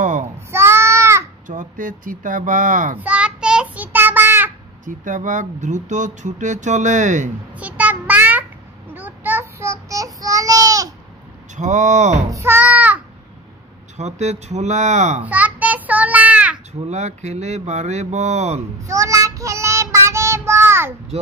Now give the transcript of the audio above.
চ। চতে চিতাবাঘ। চতে চিতাবাঘ। চিতাবাঘ দ্রুত ছুটে চলে। চিতাবাঘ দ্রুত ছুটে চলে। ছ। ছ। ছতে ছোলা। ছতে ছোলা। ছোলা খেলে বাড়ে বল। ছোলা খেলে বাড়ে বল।